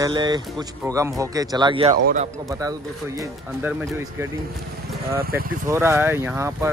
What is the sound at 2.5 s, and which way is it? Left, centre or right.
Speech, centre.